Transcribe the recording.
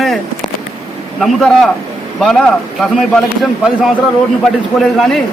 నమ్ముతారా? రసమయి బాలకిషన్ 10 సంవత్సరాలు రోడ్డును పట్టించుకోలేదు. కానీ